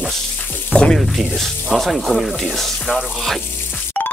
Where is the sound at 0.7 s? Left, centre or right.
Right.